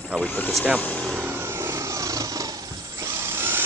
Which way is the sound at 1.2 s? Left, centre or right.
Right.